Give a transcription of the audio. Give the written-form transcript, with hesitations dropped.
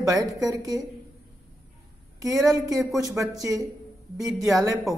बैठ करके केरल के कुछ बच्चे विद्यालय।